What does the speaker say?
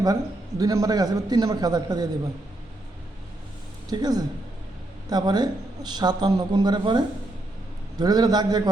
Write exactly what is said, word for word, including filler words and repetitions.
এবার দুই নম্বরে গেছে, এবার তিন নম্বর খাতাটা দিয়ে দেবা, ঠিক আছে? তারপরে সাতান্ন কোন ঘরে পড়ে? ধরে ধরে দাগ দিয়ে।